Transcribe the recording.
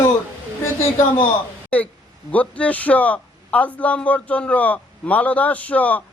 প্রীতিকাম গোত্রেশ্ব আজলাম্বরচন্দ্র মালদাস্য।